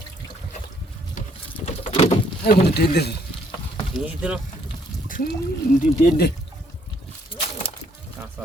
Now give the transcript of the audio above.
এখন টেন দে। নিয়ে। টেন দে। কাঁচা।